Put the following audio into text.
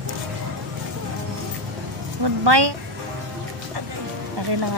Goodbye. Akin na nga.